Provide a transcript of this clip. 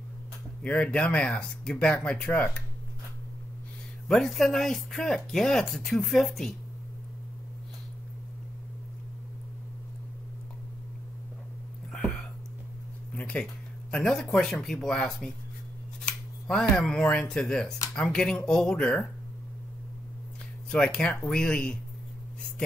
You're a dumbass. Give back my truck. But it's a nice truck. Yeah, it's a 250. Okay, another question people ask me, why I'm more into this. I'm getting older, so I can't really stand.